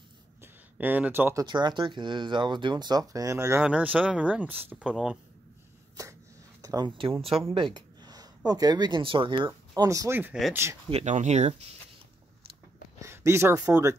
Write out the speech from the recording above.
And it's off the tractor because I was doing stuff and I got another set of rims to put on. I'm doing something big. Okay, we can start here on the sleeve hitch. Get down here. These are for the